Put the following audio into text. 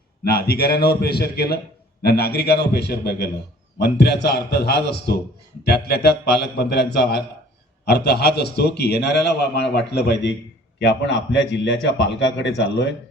ना अधिकाऱ्यांवर प्रेशर केलं, ना नागरिकांवर प्रेशर केलं. मंत्र्याचा अर्थ हाच असतो, त्यातल्या त्यात पालकमंत्र्यांचा अर्थ हाच असतो की येणाऱ्याला वाटलं पाहिजे की आपण आपल्या जिल्ह्याच्या पालकाकडे चाललोय.